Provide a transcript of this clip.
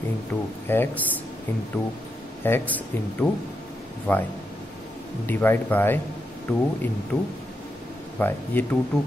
Into x into x into y divide by 2 into y। ये 2 2।